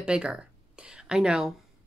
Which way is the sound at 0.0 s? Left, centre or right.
Centre.